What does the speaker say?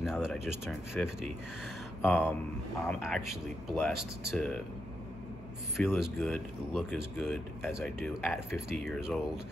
Now that I just turned 50, I'm actually blessed to feel as good, look as good as I do at 50 years old.